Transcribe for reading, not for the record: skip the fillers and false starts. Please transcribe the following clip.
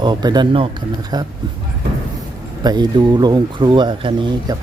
ออกไปด้านนอกกันนะครับ ไปดูโรงครัวคันนี้จะ